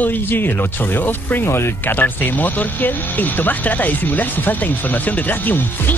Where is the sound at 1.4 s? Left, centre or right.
Left.